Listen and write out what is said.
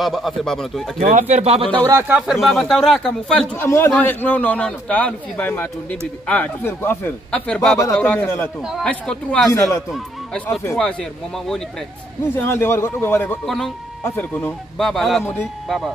Baba, affaire baba no toon. No, affaire baba tawraka, affaire baba tawraka mo faltu. Non, non, non, non. Ta haalu fii bay ma toon de, bébé. Ah, affaire ko affaire. Affaire baba tawraka. Hay so ko 3 heures. Hay so ko 3 heures, mo ma woni prêt. Min sen haalde waɗa goɗɗo, ko waɗa goɗɗo. Ko non. Affaire ko non. Baba ala mo dey. Baba.